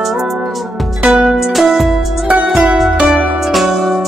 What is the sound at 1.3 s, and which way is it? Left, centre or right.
Music, centre.